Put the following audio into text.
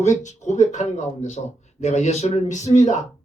고백하는 가운데서 내가 예수를 믿습니다.